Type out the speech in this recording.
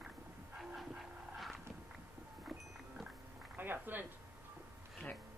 I got flint. Okay.